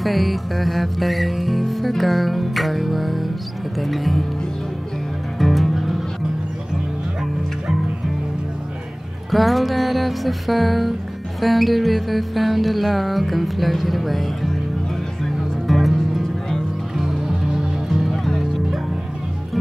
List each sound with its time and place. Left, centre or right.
0.0 s music: centre
5.4 s music: centre
9.3 s music: centre
15.6 s music: centre
16.9 s music: centre
17.8 s music: centre